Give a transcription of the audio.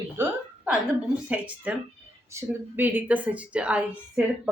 Ben de bunu seçtim. Şimdi birlikte seçeceğiz. Ay, serip.